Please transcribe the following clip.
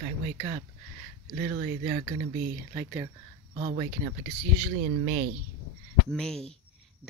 I wake up, literally they're going to be like they're all waking up. But it's usually in May. May.